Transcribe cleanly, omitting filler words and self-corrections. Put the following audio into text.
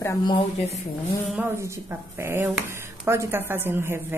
Pra molde F1, molde de papel, pode tá fazendo reverso.